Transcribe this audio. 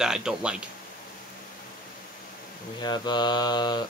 That I don't like. We have,